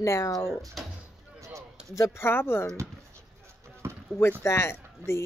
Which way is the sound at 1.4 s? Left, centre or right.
Right.